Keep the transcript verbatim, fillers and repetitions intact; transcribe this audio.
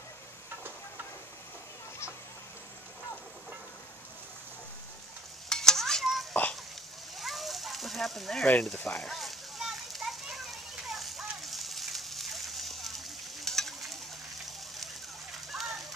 Oh. What happened there? Right into the fire.